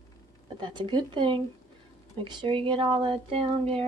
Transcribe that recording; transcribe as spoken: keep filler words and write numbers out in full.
But that's a good thing. Make sure you get all that down there.